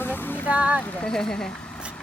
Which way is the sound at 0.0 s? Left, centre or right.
Left.